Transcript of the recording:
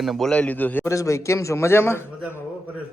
બોલાવી લીધો છે. પરેશભાઈ, કેમ છો? મજામાં? મજામાં હો પરેશ.